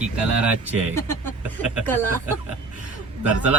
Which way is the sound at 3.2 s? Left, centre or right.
Centre.